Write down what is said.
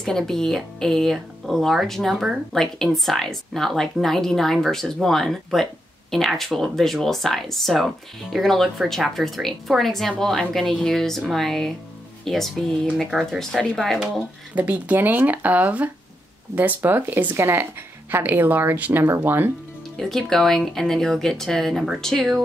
It's gonna be a large number, like in size, not like 99 versus 1, but in actual visual size. So you're gonna look for chapter 3. For an example, I'm gonna use my ESV MacArthur Study Bible. The beginning of this book is gonna have a large number 1. You'll keep going and then you'll get to number 2.